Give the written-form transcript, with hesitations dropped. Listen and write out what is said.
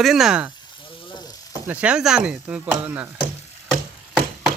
না না, সে আমি জানি তুমি পারবে না।